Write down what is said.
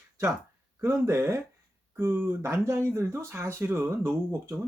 자, 그런데 그 난장이들도 사실은 노후 걱정은